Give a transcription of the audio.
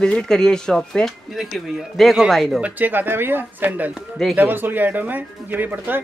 Visit करिए इस shop पे। ये देखिए भैया, देखो भाई लोग, बच्चे का आता है भैया सैंडल, देखिए। डबल सोल की आइटम है, ये भी पड़ता है।